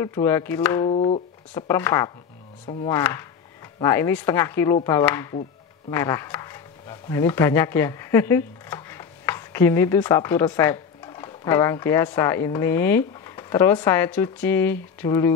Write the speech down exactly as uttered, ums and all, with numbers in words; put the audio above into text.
Dua kilo seperempat semua. Nah, ini setengah kilo bawang merah. Nah, ini banyak ya. Segini itu satu resep bawang biasa ini. Terus saya cuci dulu.